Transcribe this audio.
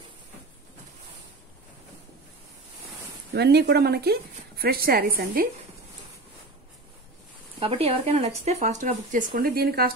ఇవన్నీ కూడా మనకి ఫ్రెష్ శారీస్ అండి. కాబట్టి ఎవరికైనా నచ్చితే ఫాస్ట్ గా బుక్ చేసుకోండి. దీని కాస్ట్